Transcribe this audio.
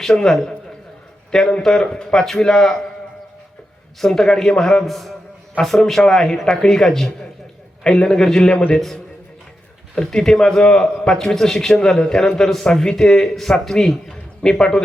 शिक्षण झालं. त्यानंतर पाचवीला संत गाडगे महाराज आश्रमशाळा आहे टाकळी काजी, अहिल्यानगर जिल्ह्यामध्येच, तर तिथे माझं पाचवीचं शिक्षण झालं. त्यानंतर सहावी ते सातवी मी पाटोद्या.